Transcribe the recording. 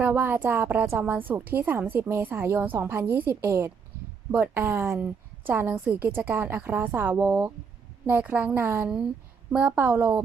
ระวาจาประจำวันศุกร์ที่ 30 เมษายน 2021 บทอ่านจากหนังสือกิจการอัครสาวก ในครั้งนั้น เมื่อเปาโล